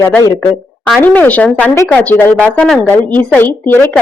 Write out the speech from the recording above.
தான் இருக்கு. அனிமேஷன், சண்டை காட்சிகள், வசனங்கள், இசை, திரைக்கதை.